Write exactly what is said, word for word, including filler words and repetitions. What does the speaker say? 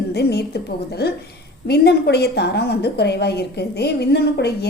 வந்து நீர்த்து போகுதல், விந்தணுக்குடைய தரம் வந்து குறைவாக இருக்குது, விந்தணுக்குடைய.